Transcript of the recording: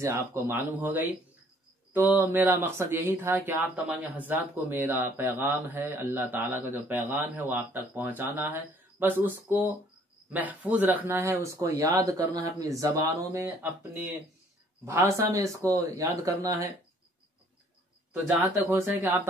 आपको मालूम हो गई। तो मेरा मकसद यही था कि आप तमाम हज़रात को मेरा पैगाम है, अल्लाह ताला का जो पैगाम है वो आप तक पहुंचाना है। बस उसको महफूज रखना है, उसको याद करना है, अपनी ज़बानों में, अपनी भाषा में इसको याद करना है। तो जहाँ तक हो सके कि आप।